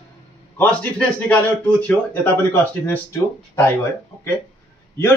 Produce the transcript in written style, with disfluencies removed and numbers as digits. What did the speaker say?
कस्ट डिफरेन्स निकाल्यौँ, 2 थियो, यता पनि cost difference 2, tie भयो। ओके, यो।